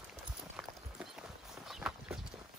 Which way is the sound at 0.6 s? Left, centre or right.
Centre.